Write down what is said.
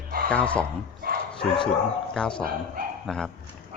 920092 นะครับ